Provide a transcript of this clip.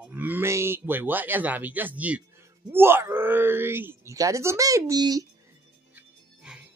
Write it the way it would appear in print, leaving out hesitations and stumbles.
Man, wait, what? That's not me. That's you. What? You got it a baby.